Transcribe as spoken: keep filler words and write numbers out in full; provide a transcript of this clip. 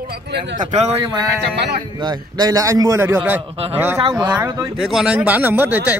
Tập chơi thôi nhưng mà hai trăm bán rồi. Đây, đây là anh mua là được đây. Đó. Sao mua hàng tôi. Thế còn anh bán là mất để chạy.